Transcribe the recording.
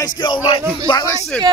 Nice girl, right, listen.